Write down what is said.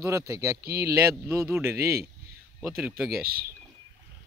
দূরে থেকে কি লেদ লুদ উঠে রে, অতিরিক্ত গ্যাস।